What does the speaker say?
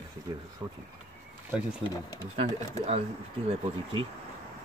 Ještě tě sfotím. Takže sleduj. Zůstaň ale v téhle pozici.